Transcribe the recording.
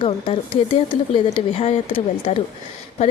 ఉంటారు. తీర్థయాత్రలకు లేదంటే విహారయాత్రలకు వెళ్తారు.